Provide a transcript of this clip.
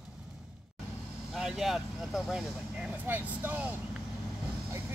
Yeah, I told Brandon, like, damn it. That's why it stalled. I